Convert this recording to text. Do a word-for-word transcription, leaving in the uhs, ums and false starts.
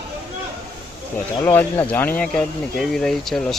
તો ચાલો આજના જાણીએ કે આજની કેવી રહી છે.